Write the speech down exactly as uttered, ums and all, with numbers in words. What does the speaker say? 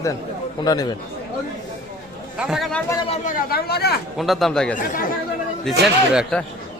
দেন, কোনটা নেবেন? কোনটার দামটা গেছে? দিচ্ছেন পুরো একটা।